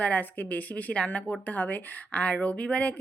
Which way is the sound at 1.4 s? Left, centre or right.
Left.